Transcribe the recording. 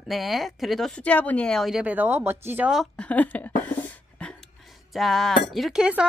네, 그래도 수제화분이에요. 이래봬도 멋지죠? 자, 이렇게 해서.